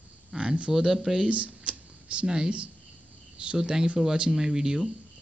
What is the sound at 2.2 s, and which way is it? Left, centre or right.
Speech, right.